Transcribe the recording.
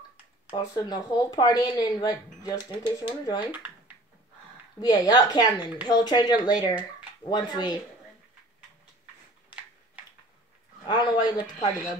I'll send the whole party an invite just in case you want to join. Yeah, Camden. He'll change it later once we. I don't know why you left the party though.